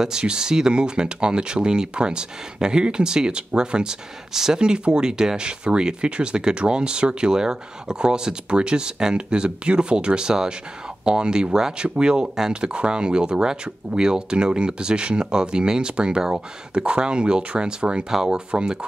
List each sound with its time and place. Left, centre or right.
0.0 s speech: centre